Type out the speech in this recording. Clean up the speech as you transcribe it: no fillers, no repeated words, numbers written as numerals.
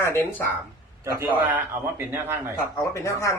เน้น3 ก็ถือว่าเอามาเป็นแนวทางได้ ครับเอามาเป็นแนวทาง